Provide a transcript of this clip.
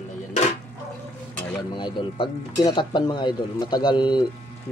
Ayan na. Ayan mga idol. Pag tinatakpan mga idol, matagal.